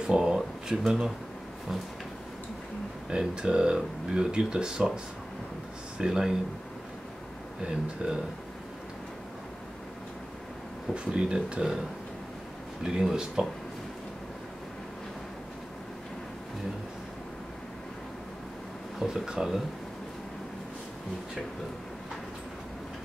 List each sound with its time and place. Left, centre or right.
0.0 s speech: centre
3.1 s speech: centre
5.9 s speech: centre
7.6 s speech: centre
11.1 s speech: centre
12.8 s speech: centre
18.9 s speech: centre